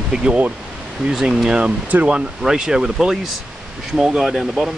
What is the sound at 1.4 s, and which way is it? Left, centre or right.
Speech, right.